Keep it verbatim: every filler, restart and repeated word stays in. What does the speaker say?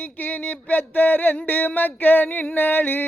நீ பெத்த ரெண்டு மக்க நின்னழு.